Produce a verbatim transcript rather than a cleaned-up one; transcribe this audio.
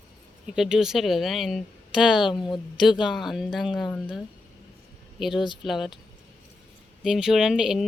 ఇక్కడ చూసారు కదా, ఎంత ముద్దుగా అందంగా ఉందో ఈ రోజ్ ఫ్లవర్. దీన్ని చూడండి. ఎన్ని.